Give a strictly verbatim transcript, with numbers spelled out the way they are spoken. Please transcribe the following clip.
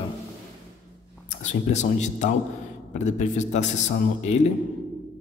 a sua impressão digital para depois você estar acessando ele.